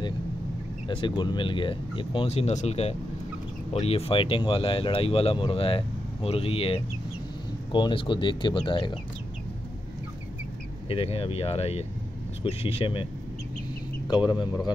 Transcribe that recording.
ऐसे घुल मिल गया है। ये कौन सी नस्ल का है? और ये फाइटिंग वाला है, लड़ाई वाला मुर्गा है, मुर्गी है, कौन इसको देख के बताएगा? ये देखें अभी आ रहा है ये, इसको शीशे में कवर में मुर्गा।